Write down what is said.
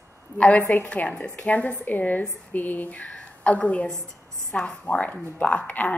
Yeah. I would say Candace. Candace is the ugliest sophomore in the book, and